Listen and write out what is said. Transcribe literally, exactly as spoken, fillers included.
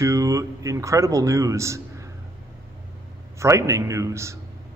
To incredible news, frightening news.